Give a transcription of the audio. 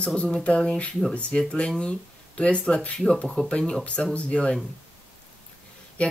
Srozumitelnějšího vysvětlení, to jest lepšího pochopení obsahu sdělení. Jak